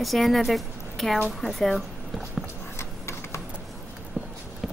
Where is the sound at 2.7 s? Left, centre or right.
Left.